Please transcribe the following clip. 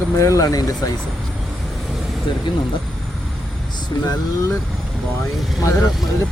മേളിലാണ് ഇതിന്റെ size. തെറിക്കുന്നുണ്ട്. Smell. മധുരം. ഇത്.